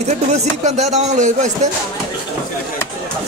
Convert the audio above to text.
একটু করে স্লিপ কান দেয় দাম লইব আসতে।